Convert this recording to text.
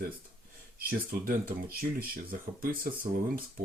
Ще студентом училища захопився силовим спортом.